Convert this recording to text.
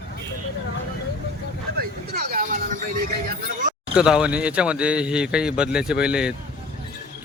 धावणे याच्यामध्ये हे काही बदल्याचे बैल आहेत.